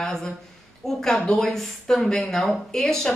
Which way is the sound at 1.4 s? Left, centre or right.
Centre.